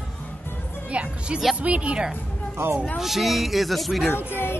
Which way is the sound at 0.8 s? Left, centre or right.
Right.